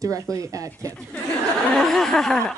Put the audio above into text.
Directly at Kip.